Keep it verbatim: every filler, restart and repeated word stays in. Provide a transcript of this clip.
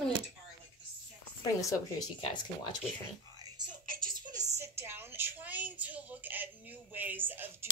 Let me bring this over here so you guys can watch with me. So I just want to sit down, trying to look at new ways of